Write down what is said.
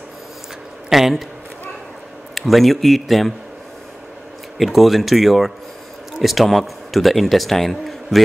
And when you eat them, it goes into your stomach to the intestine, where